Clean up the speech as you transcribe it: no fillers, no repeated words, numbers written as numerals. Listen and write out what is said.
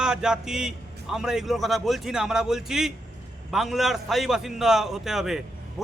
জাতি, আমরা এগুলোর কথা বলছি না, আমরা বলছি বাংলার স্থায়ী বাসিন্দা হতে হবে।